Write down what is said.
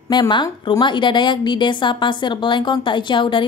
Memang, rumah Ida Dayak di Desa Pasir Belengkong tak jauh dari